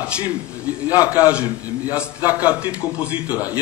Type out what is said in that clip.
Čim ja kažem, ja sam takav tip kompozitora.